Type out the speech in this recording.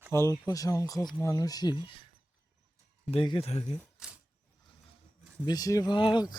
অল্প সংখ্যক মানুষই দেখে থাকে। বেশিরভাগ।